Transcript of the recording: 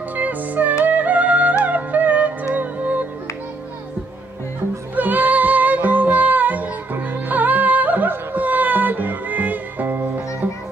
Ki.